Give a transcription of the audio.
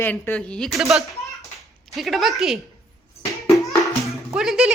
Pant ही इकडे बघ, इकडे बघ की. कोणी दिली?